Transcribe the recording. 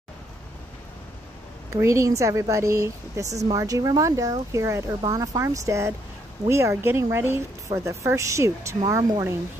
Greetings, everybody. This is Margie Raimondo here at Urbana Farmstead. We are getting ready for the first shoot tomorrow morning.